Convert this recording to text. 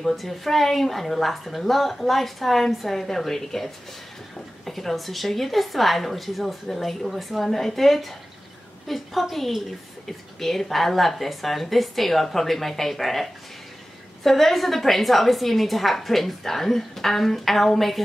Able to frame, and it will last them a lifetime, so they're really good. I could also show you this one, which is also the latest one that I did with poppies. It's beautiful. I love this one. These two are probably my favourite. So those are the prints. So obviously you need to have prints done, and I will make a